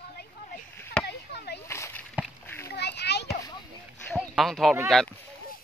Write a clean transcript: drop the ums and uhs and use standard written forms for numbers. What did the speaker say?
អង្គថតមិនកើត។